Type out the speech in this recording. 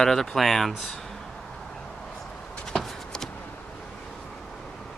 Got other plans.